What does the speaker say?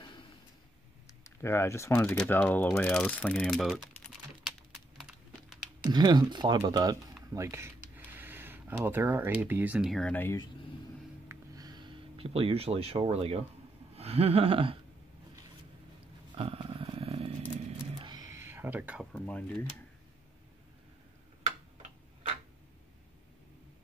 Yeah, I just wanted to get that out of the way. I was thinking about, thought about that, like, oh, there are ABs in here, and people usually show where they go. I had a cup reminder.